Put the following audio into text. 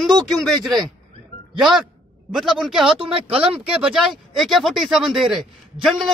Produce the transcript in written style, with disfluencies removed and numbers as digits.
बंदूक क्यों भेज रहे हैं? या मतलब उनके हाथों में कलम के बजाय AK-47 दे रहे। जर्नलिस्ट।